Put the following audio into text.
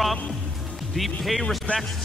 From the Pay Respects.